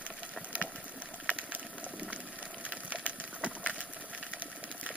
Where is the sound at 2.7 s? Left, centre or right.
Right.